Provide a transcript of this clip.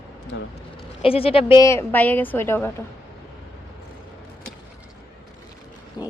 ধরো। এই যে যেটা বাইরে গেছে ওইটাও কাটো।